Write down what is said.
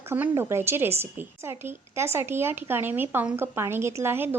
Khaman ढोकळ्याची recipe. त्यासाठी या ठिकाणी मी 0.75 कप पाणी घेतलं आहे.